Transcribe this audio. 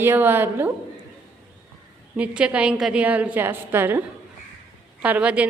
అయ్యవార్లు నిత్య కైంకర్యాలు చేస్తారు. పర్వదిన.